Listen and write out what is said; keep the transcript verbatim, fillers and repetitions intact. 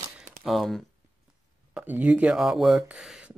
Um, Yu-Gi-Oh artwork.